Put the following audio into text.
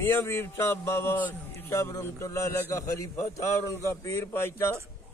मियाँ मीर साहब बाबा साहब रहमतुल्लाह अलैह का खलीफा था और उनका पीर भाई था।